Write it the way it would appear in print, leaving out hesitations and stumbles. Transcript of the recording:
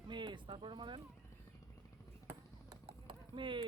Miss, তারপরে মারেন, miss.